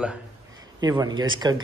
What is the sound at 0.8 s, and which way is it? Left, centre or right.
Speech, centre.